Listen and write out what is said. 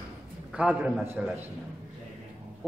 Kadr məsələsinə.